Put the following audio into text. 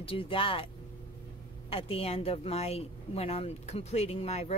Do that at the end of my, when I'm completing my